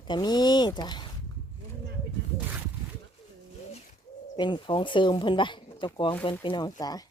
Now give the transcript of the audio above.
ก็มีจ้ะ เป็นของเสริมเพิ่นปะเจ้าของเพิ่นพี่น้องจ้ะ